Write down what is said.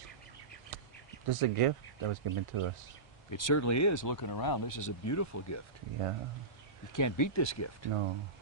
This is a gift that was given to us. It certainly is. Looking around, this is a beautiful gift. Yeah. You can't beat this gift. No.